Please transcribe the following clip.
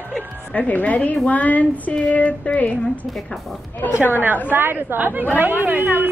Okay, ready? 1, 2, 3. I'm going to take a couple. Chilling outside with all the ladies.